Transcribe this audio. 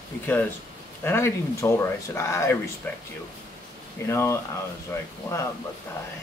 Because, and I even told her, I said, I respect you. You know, I was like, wow, what the